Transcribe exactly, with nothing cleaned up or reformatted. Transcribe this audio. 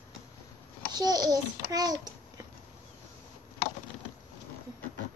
She is red.